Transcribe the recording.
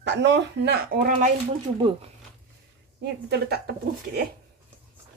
Kak Noh nak orang lain pun cuba. Ni kita letak tepung sikit eh.